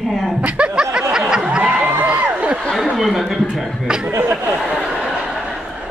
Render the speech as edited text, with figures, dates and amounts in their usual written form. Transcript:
Have. I didn't learn that ipecac thing.